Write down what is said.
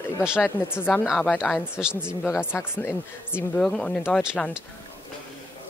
Überschreitende Zusammenarbeit ein zwischen Siebenbürger Sachsen in Siebenbürgen und in Deutschland.